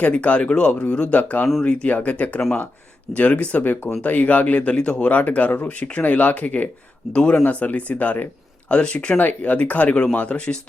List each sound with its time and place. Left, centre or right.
0.0 s speech: left
7.4 s speech: left
9.1 s speech: left